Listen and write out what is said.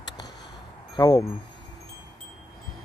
ครับผม